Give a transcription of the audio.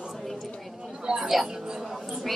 Yeah.